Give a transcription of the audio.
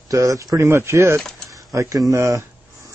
That's pretty much it. I can.